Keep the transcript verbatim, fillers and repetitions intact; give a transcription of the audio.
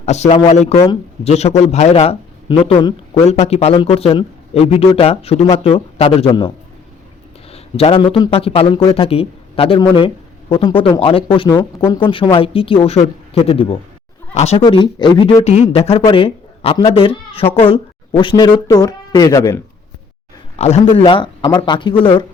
আসসালামু আলাইকুম। যে সকল ভাইরা নতুন কোয়েল পাখি পালন করছেন, এই ভিডিওটা শুধুমাত্র তাদের জন্য। যারা নতুন পাখি পালন করে থাকি তাদের মনে প্রথম প্রথম অনেক প্রশ্ন, কোন কোন সময় কি কি ঔষধ খেতে দিব। আশা করি এই ভিডিওটি দেখার পরে আপনাদের সকল প্রশ্নের উত্তর পেয়ে যাবেন। আলহামদুলিল্লাহ, আমার পাখিগুলোর।